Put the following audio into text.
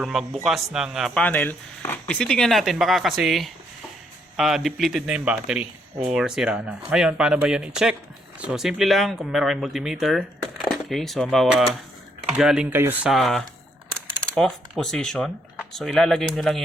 Magbukas ng panel, is titingnan natin baka kasi depleted na yung battery or sira na. Ngayon, paano ba yun i-check? So, simple lang, kung meron kayong multimeter. Okay, so halimbawa, galing kayo sa off position. So, ilalagay nyo lang.